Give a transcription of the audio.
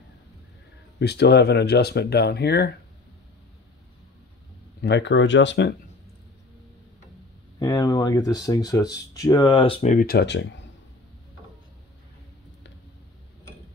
We still have an adjustment down here, micro adjustment. And we want to get this thing so it's just maybe touching.